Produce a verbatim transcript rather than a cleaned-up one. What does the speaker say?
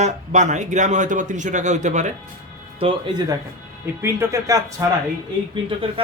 বানাই, গ্রামে হয়তো বা তিনশো টাকা হইতে পারে। তো এই যে দেখেন, এই পিনটকের কাজ ছাড়া, এই এই পিনটকের কাজ।